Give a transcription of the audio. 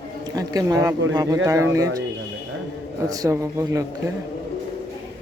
আজকে মা ভবতারিণীর উৎসব উপলক্ষে।